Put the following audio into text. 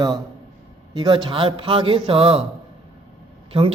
이거 잘 파악해서.